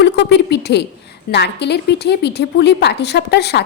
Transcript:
ফুলকপির পিঠে, নারকেলের পিঠে, পিঠে পুলি, পাটিসাপটার সাথে।